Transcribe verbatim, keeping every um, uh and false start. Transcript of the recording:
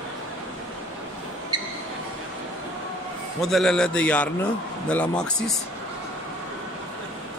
Modelele de iarnă de la Maxxis.